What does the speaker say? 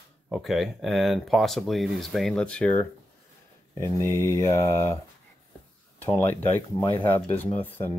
Okay, and possibly these veinlets here in the tonalite dike might have bismuth and